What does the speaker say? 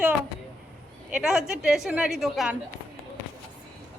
এটা হচ্ছে স্টেশনারি দোকান।